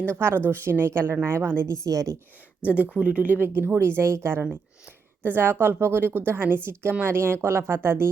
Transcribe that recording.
কিন্তু পারদর্শী নয়, কারণে আঁই বাঁধি দিছি আরি, যদি খুলি টুলি বেগ্গিন হরি যায় এই কারণে। তো যা অল্প গরি কুদ্দুর হানি ছিটকা মারি আঁই কলা ফাতা দি।